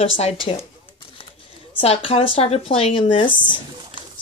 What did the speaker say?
Side too. So I've kind of started playing in this.